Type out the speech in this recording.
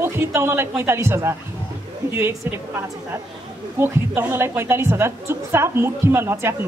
कोख रित्ताउनलाई 45,000, भिडियो एक्सरेको 5,000, कोख रित्ताउनलाई 45,000। चुपचाप मुठीमा नच्याप्नु।